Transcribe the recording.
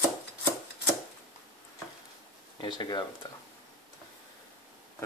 Y ahí se queda cortado.